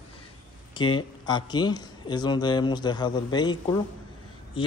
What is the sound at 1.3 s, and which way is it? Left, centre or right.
A man's voice, centre.